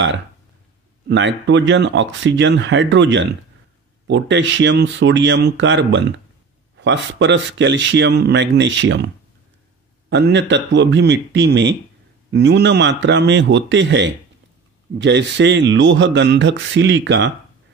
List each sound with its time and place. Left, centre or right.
1.0 s speech: right